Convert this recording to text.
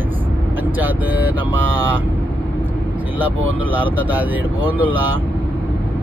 ಅಂಚಾದ ನಮ್ಮ ಇಲ್ಲ ಪೋಂದುಲ್ಲ, ಅರ್ಧ ತಾದಿ ಪೋಂದುಲ್ಲ.